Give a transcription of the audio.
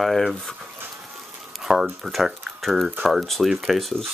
Hard protector card sleeve cases.